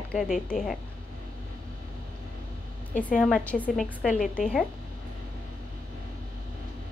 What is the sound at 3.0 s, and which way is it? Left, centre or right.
A woman's voice, centre.